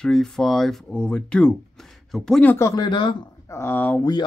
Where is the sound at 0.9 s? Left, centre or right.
Centre.